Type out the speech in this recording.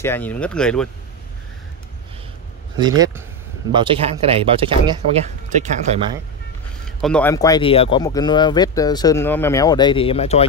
Xe nhìn ngất người luôn. Zin hết, bao check hãng, cái này bao check hãng nhé các bác nhé, check hãng thoải mái. Hôm nọ em quay thì có một cái vết sơn nó méo méo ở đây thì em đã cho anh.